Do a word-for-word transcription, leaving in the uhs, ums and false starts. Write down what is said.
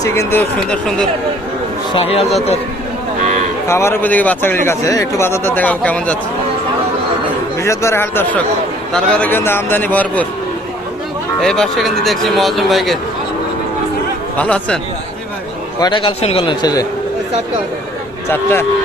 কিন্তু সুন্দর সুন্দর শাহিওয়াল জাতের খামার উপযোগী বাচ্চাগুলির কাছে একটু বাজার দর দেখাবো কেমন যাচ্ছে। বৃহস্পতিবার হাট দর্শক, তারপরে কিন্তু আমদানি ভরপুর। এই পাশে কিন্তু দেখছি মহাজন ভাইকে। ভালো আছেন? কয়টা কালেকশন করলেন শেষে? চারটা।